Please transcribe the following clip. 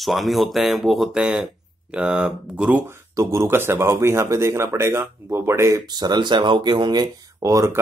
स्वामी होते हैं वो होते हैं गुरु, तो गुरु का स्वभाव भी यहाँ पे देखना पड़ेगा, वो बड़े सरल स्वभाव के होंगे और